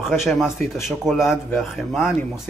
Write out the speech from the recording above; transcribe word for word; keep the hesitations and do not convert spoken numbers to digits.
אחרי שהמסתי את השוקולד והחמאה, אני מוסיף.